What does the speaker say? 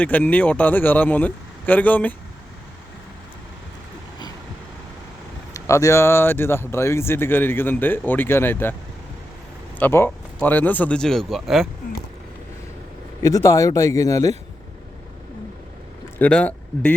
കന്നി ഓട്ടാന്ന് കയറാൻ പോന്ന്. കയറിക്കോ അമ്മി. ആദ്യമായിട്ട് ഇതാ ഡ്രൈവിംഗ് സീറ്റിൽ കയറി ഇരിക്കുന്നുണ്ട് ഓടിക്കാനായിട്ടാ. അപ്പോൾ പറയുന്നത് ശ്രദ്ധിച്ച് കേൾക്കുക. ഇത് താഴോട്ടായി കഴിഞ്ഞാൽ ഇവിടെ ഡി.